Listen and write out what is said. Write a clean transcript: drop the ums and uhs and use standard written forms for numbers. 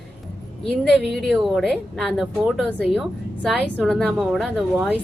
இந்த வீடியோவோட நான் அந்த ஃபோட்டோஸையும் சாய் சுனந்தாமாவோட அந்த வாய்ஸ்.